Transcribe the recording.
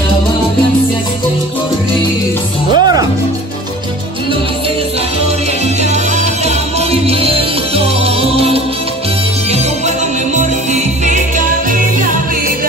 Vagancias con tu risa. ¡Ahora! No me enseñes la gloria en cada movimiento, que tu juego me mortifica la vida.